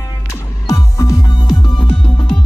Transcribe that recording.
(no speech)